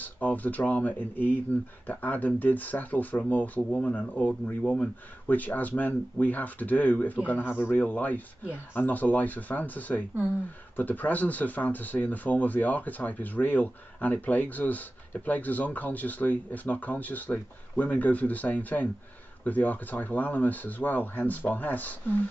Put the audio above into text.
Of the drama in Eden, that Adam did settle for a mortal woman, an ordinary woman, which as men we have to do if we're going to have a real life and not a life of fantasy. But the presence of fantasy in the form of the archetype is real, and it plagues us. It plagues us unconsciously, if not consciously. Women go through the same thing with the archetypal animus as well, hence von Hess.